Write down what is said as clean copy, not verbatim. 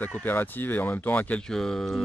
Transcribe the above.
La coopérative et en même temps à quelques